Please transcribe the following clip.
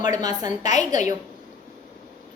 કમળમાં સંતાઈ ગયો.